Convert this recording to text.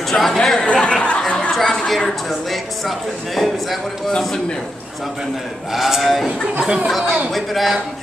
You're trying to get her to lick something new. Is that what it was? Something new. Something new. I fucking whip it out and